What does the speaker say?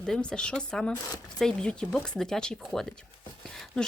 Дивимося, що саме в цей б'юті-бокс дитячий входить. Ну,